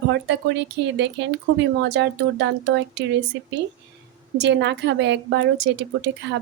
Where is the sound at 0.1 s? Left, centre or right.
Right.